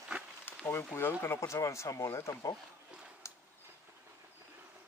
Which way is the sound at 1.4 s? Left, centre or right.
Left.